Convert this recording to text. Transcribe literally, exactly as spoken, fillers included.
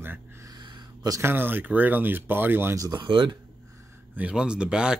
There. But it's kinda like right on these body lines of the hood. And these ones in the back.